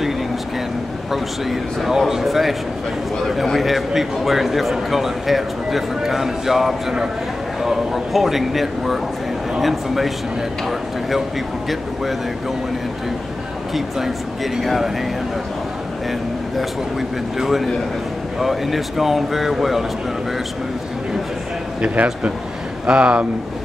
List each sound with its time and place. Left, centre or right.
1.1 s a man's voice: centre
3.5 s a man's voice: centre
13.7 s a man's voice: centre
17.4 s a man's voice: centre
21.8 s speech: right